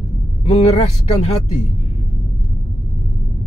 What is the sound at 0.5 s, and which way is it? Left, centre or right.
Speech, left.